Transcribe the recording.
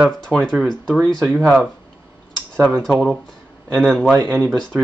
Have 23 with 3, so you have 7 total. And then light Anubis 3.